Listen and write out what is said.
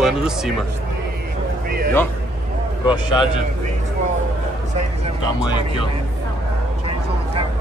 Ano do cima. E ó, ProCharger. Tamanho aqui, ó.